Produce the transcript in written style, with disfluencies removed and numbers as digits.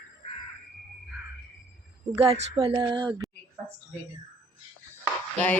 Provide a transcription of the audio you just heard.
গাছপালা। Breakfast ready.